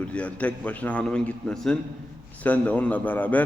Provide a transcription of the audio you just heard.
Yani tek başına hanımın gitmesin, sen de onunla beraber.